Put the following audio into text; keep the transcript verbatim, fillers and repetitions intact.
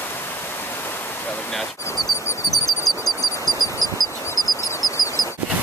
Got like natural.